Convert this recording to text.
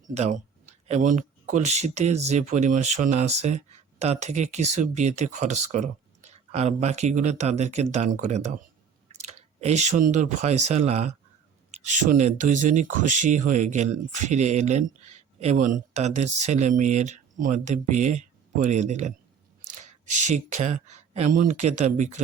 দাও এবং কলসিতে যে পরিমাণ সোনা আছে তা থেকে কিছু বিয়েতে খরচ করো, আর বাকিগুলো তাদেরকে দান করে দাও। এই সুন্দর ফয়সালা শুনে দুইজনই খুশি হয়ে ফিরে এলেন এবং তাদের ছেলে মেয়ের মধ্যে বিয়ে পড়িয়ে দিলেন। শিক্ষা: এমন ক্রেতা বিক্রয়।